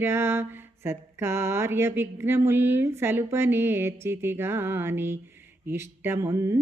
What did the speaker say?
సత్కార్య విఘ్నముల్ సలుపనేర్చితిగాని. ఇష్టమున్.